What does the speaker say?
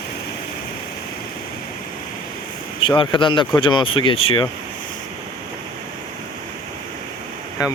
Şu arkadan da kocaman su geçiyor. Hem